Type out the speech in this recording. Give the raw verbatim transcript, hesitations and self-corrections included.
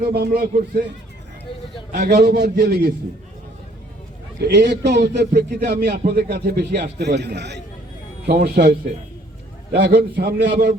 মামলা করছে, এগারো বার জেলে গেছি। তো এই একটা অবস্থার প্রেক্ষিতে আমি আপনাদের কাছে বেশি আসতে পারি না, সমস্যা হয়েছে। এখন সামনে আবার।